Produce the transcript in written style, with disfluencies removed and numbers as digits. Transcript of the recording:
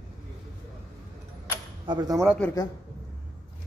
Apretamos la tuerca.